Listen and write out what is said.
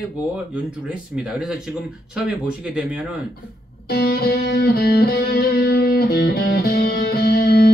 빼고 연주를 했습니다. 그래서 지금 처음에 보시게 되면은.